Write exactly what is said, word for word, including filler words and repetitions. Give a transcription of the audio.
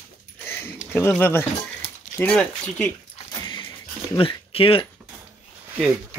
Come on, Mama. Get him up, Chichi. Come on, come on. Good.